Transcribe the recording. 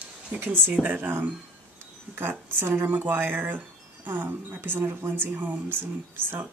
You can see that we've got Senator McGuire, Representative Lindsay Holmes, and